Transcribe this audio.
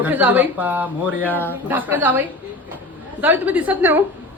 मोठे जावई. बाप्पा मोरया. धाकटे जावई. जावई, तुम्ही दिसत नाही हो.